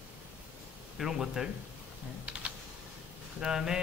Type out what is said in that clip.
이런 것들. 그 다음에.